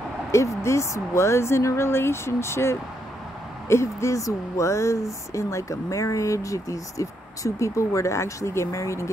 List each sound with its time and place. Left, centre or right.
0.3 s speech: left